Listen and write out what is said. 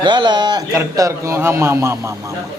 வேலை கரெக்டாக இருக்கும். ஆமாம் ஆமாம் ஆமாம் ஆமாம் ஆமாம்.